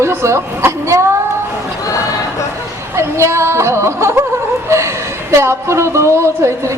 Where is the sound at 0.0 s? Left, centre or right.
Right.